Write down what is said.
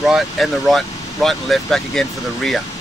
Right and the right and left back again for the rear.